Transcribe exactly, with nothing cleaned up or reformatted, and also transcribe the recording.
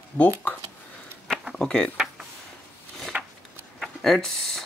Book. Okay, it's.